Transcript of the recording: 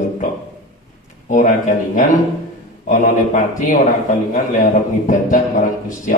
Tok. Ora kelingan anane pati, ora kelingan le arep ngibadah marang Gusti.